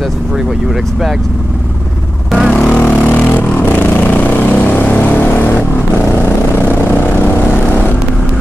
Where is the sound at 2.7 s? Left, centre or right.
Centre.